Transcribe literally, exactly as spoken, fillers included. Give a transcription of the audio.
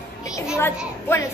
If you like, want to.